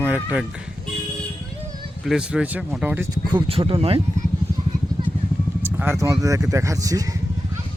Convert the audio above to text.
একটা প্লেস রয়েছে, মোটামুটি খুব ছোট নয়। আর তোমাদেরকে দেখাচ্ছি।